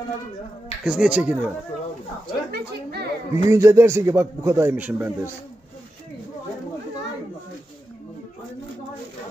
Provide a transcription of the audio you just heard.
Kız niye çekiniyor? Çekme çekme. Büyüyünce dersin ki bak bu kadarmışım ben dersin.